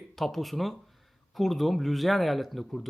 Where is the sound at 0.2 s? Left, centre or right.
Centre.